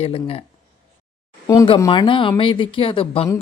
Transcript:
கேளுங்க. உங்கள் மன அமைதிக்கு அது பங்கம்.